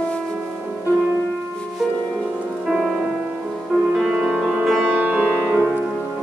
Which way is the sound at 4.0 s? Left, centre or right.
Centre.